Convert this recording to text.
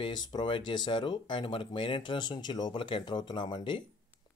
Space provide చేశారు. And మనకు main entrance నుంచి లోపలికి ఎంటర్ అవుతున్నామండి.